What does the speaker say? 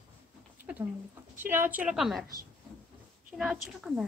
Kato Mullikka. Sinä oot siellä kamerassa. Sinä oot siellä kamerassa.